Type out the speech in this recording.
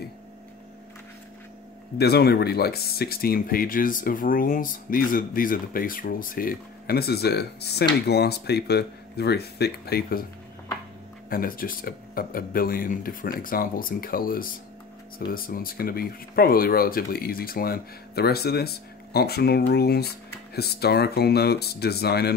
There's only really like 16 pages of rules. These are the base rules here. And this is a semi-gloss paper. It's very thick paper. And there's just a billion different examples and colors. So this one's going to be probably relatively easy to learn. The rest of this, optional rules, historical notes, designer